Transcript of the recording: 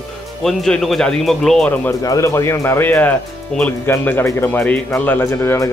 கொஞ்சம் இன்னும் கொஞ்சம் அதிகமாக க்ளோ வர மாதிரி இருக்குது. அதில் பார்த்தீங்கன்னா நிறைய உங்களுக்கு கன்று கிடைக்கிற மாதிரி நல்ல லெஜெண்டரியான.